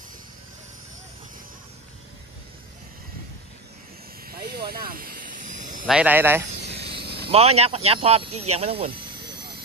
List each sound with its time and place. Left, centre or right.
4.3 s vehicle: right
5.9 s speech: centre
6.9 s a sound: right
7.2 s speech: right